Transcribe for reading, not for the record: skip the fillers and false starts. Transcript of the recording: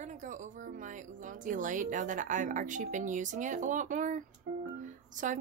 We're gonna go over my Ulanzi light now that I've actually been using it a lot more. So I've